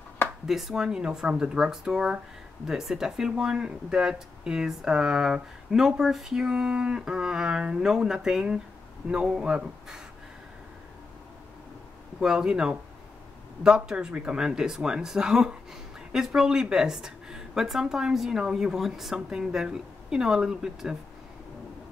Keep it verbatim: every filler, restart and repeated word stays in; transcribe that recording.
This one, you know, from the drugstore, the Cetaphil one, that is uh, no perfume, uh, no nothing, no, uh, well, you know, doctors recommend this one, so it's probably best. But sometimes, you know, you want something that, you know, a little bit of